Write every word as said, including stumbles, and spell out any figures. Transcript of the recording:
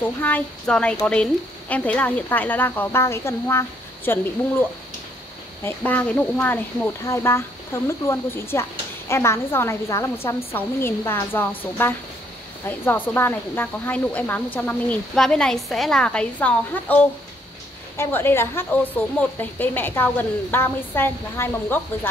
Số hai, giò này có đến, em thấy là hiện tại là đang có ba cái cần hoa chuẩn bị bung lụa. Đấy, ba cái nụ hoa này, một, hai, ba, thơm nức luôn cô chú anh chị ạ. Em bán cái giò này với giá là một trăm sáu mươi nghìn và giò số ba. Đấy, giò số ba này cũng đang có hai nụ, em bán một trăm năm mươi nghìn. Và bên này sẽ là cái giò hát ô. Em gọi đây là hát ô số một này, cây mẹ cao gần ba mươi xăng ti mét và hai mầm gốc với giá